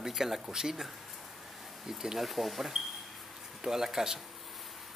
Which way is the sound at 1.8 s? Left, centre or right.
Centre.